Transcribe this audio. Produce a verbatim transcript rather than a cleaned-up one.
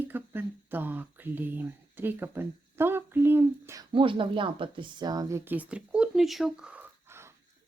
Трійка пентаклі. Трійка пентаклі. Можна вляпатися в якийсь трикутничок.